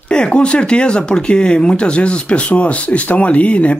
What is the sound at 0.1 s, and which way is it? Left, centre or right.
Speech, left.